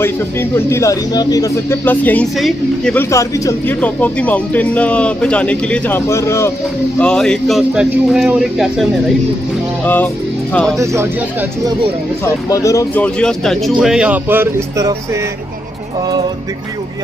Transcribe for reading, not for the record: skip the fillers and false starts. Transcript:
वही 15-20 लारी में आप ये कर सकते हैं। प्लस यहीं से ही केबल कार भी चलती है top of the mountain पे जाने के लिए, जहाँ पर एक स्टैचू है और एक कैसल है, राइट? हाँ, mother Georgia statue है वो रहा। हाँ, mother of Georgia statue है यहाँ पर, इस तरफ से दिख रही होगी।